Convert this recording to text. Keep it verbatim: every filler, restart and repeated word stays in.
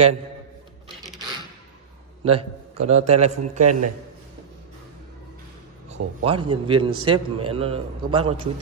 Đây, còn Telefunken này. Khổ quá thì nhân viên sếp mẹ nó, các bác nó chú.